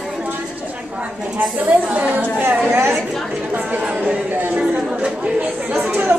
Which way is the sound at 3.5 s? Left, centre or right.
Right.